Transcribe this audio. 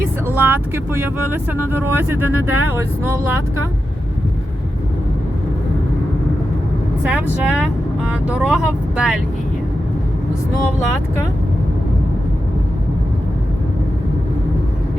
Якісь латки появилися на дорозі де-не-де. Ось знов латка. Це вже дорога в Бельгії. Знов латка.